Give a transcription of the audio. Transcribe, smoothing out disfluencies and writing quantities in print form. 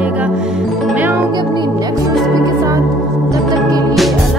मैं आऊँगी अपनी नेक्स्ट रेसिपी के साथ, तब तक के लिए।